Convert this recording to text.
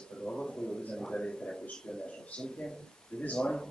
A dolgot, folyó üzemi bevételek és kiadások szintjén, de bizony.